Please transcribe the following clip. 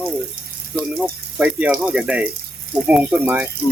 ส่วนเฮาไปเที่ยว เฮาอยากได้อุโมงค์ต้นไม้